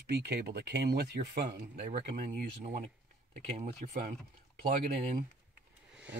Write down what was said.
Cable that came with your phone. They recommend using the one that came with your phone. Plug it in, and